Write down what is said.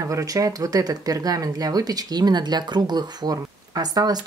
Выручает вот этот пергамент для выпечки именно для круглых форм. Осталось